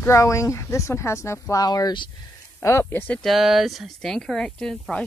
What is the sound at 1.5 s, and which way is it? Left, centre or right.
Speech, left.